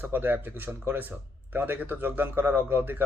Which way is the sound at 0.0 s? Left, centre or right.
Right.